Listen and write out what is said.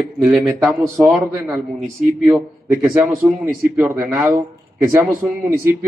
Le metamos orden al municipio, de que seamos un municipio ordenado, que seamos un municipio.